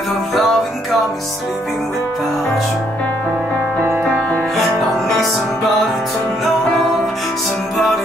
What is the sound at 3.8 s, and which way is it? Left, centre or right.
Music, right.